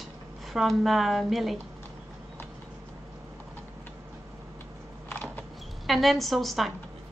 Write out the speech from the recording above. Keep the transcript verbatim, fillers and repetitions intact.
From uh, Millie. And then Solstein.